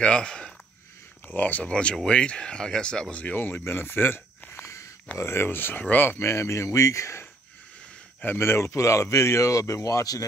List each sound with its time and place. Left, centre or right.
0.0 s speech: centre
1.2 s speech: left
3.3 s speech: left
8.4 s speech: left